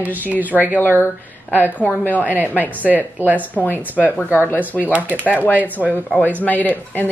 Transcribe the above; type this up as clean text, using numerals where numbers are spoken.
Just use regular cornmeal and it makes it less points, but regardless, we like it that way. It's the way we've always made it. And